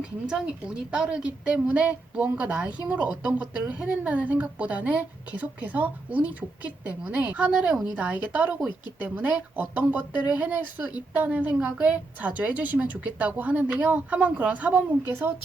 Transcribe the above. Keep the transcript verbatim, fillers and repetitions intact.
굉장히 운이 따르기 때문에 무언가 나의 힘으로 어떤 것들을 해낸다는 생각보다는 계속해서 운이 좋기 때문에, 하늘의 운이 나에게 따르고 있기 때문에 어떤 것들을 해낼 수 있다는 생각을 자주 해주시면 좋겠다고 하는데요. 한번 그런 사 번 분께서.